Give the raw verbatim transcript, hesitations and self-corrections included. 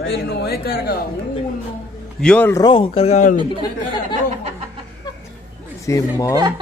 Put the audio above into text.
El Noé carga uno. Yo el rojo cargaba el... Noé carga rojo. Simón.